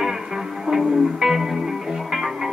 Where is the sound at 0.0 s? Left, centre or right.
Centre.